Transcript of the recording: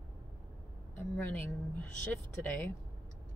I'm running shift today.